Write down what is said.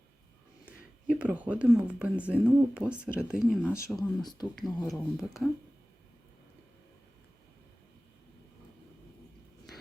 І проходимо в бензинову посередині нашого наступного ромбика.